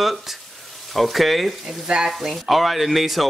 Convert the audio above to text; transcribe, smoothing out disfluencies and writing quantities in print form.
Okay? Exactly. All right, Anissa,